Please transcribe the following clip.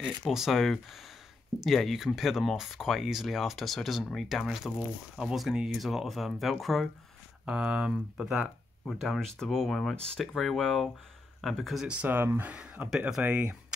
It also, yeah, you can peel them off quite easily after, so it doesn't really damage the wall. I was going to use a lot of Velcro, but that would damage the wall and it won't stick very well. And because it's a bit of a